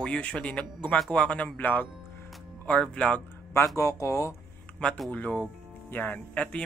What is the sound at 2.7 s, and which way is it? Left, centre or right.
Speech, centre.